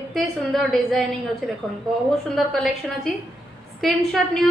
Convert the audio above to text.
କେତେ ସୁନ୍ଦର ଡିଜାଇନିଂ ଅଛି ଦେଖନ୍ତୁ, ବହୁତ ସୁନ୍ଦର କଲେକ୍ସନ୍ ଅଛି। ସ୍କ୍ରିନଶଟ୍ ନିଅନ୍ତୁ।